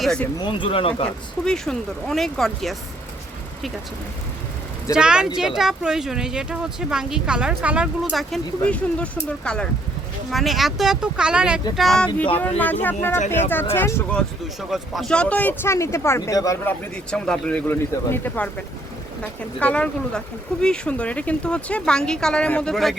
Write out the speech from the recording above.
দেখেন, মন জুড়ানো কাজ। খুবই সুন্দর, অনেক গর্জিয়াস। ঠিক আছে, যার যেটা প্রয়োজন, এই যেটা হচ্ছে বাঙ্গি কালার। কালারগুলো দেখেন, খুবই সুন্দর সুন্দর কালার, মানে এত এত কালার একটা ভিডিওর মাঝে আপনারা পেয়ে যাচ্ছেন। 100 গজ, 200 গজ, 500 যত ইচ্ছা নিতে পারবেন, নিতে পারবেন, আপনি ইচ্ছা মতো আপনি এগুলো নিতে পারবেন। নিতে পারবেন। দেখেন কালারগুলো দেখেন, খুবই সুন্দর। এটা কিন্তু হচ্ছে বাঙ্গি কালারের মধ্যে।